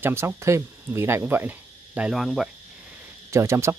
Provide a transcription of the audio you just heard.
Chăm sóc thêm, vì này cũng vậy này, Đài Loan cũng vậy, chờ chăm sóc.